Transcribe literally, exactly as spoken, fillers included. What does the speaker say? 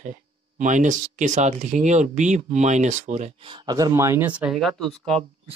है, माइनस के साथ लिखेंगे और B minus four है। अगर माइनस रहेगा तो उसका।